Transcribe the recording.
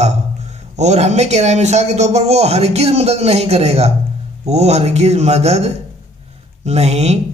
और हमें कहना है मिसाल के तौर पर वो हरगिज़ मदद नहीं करेगा, वो हरगिज़ मदद नहीं।